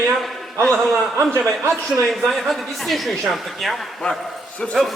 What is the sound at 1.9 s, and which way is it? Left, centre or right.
A woman's voice, centre.